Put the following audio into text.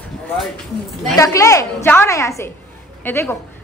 टकले, जाओ ना यहाँ से. ये देखो.